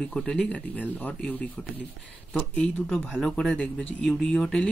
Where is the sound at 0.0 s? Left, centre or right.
Centre.